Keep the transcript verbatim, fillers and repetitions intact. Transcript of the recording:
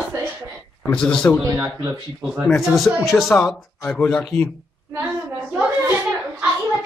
A nechcete se, u... Nějaký lepší pozadí. Nechcete se učesat a jako nějaký... Ne, ne, ne. Jo, ne, ne, a i.